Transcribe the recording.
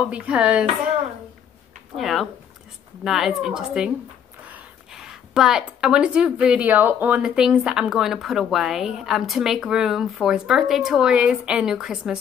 Because, you know, just not as interesting. But I want to do a video on the things that I'm going to put away to make room for his birthday toys and new Christmas.